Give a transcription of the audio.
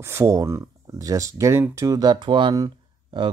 Phone. Just get into that one.